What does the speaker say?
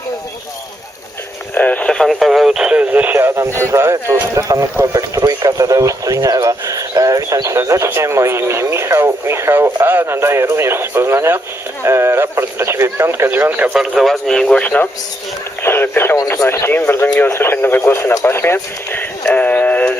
Stefan Paweł 3, Zosia Adam Cezary, tu Stefan Quebec Trójka, Tadeusz Celina Ewa. Witam cię serdecznie, moje imię Michał, a nadaję również z Poznania. Raport dla Ciebie piątka, dziewiątka, bardzo ładnie i głośno. Myślę, że pierwsze łączności, bardzo miło słyszeć nowe głosy na paśmie.